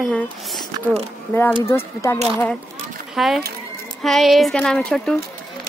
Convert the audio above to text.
हैं। तो मेरा अभी दोस्त पिटा गया है। हाय हाय, इसका नाम है छोटू।